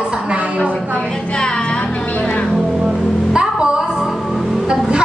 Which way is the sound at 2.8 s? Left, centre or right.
Right.